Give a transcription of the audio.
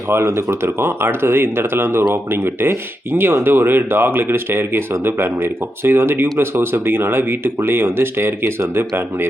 Hall வந்து கொடுத்துருக்கோம். அடுத்தது இந்த இடத்துல வந்து ஒரு ஓப்பனிங் விட்டு இங்கே வந்து ஒரு talk legged stair case வந்து பிளான் பண்ணியிருக்கோம். ஸோ இது வந்து டியூப்ளெக்ஸ் ஹவுஸ் அப்படிங்கிறனால வீட்டுக்குள்ளேயே வந்து ஸ்டேர் கேஸ் வந்து பிளான் பண்ணியிருக்கோம்.